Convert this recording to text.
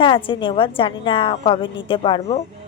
আছে নেওয়ার, জানি না কবে নিতে পারবো।